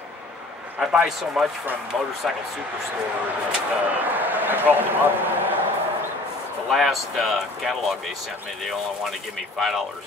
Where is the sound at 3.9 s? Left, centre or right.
Right.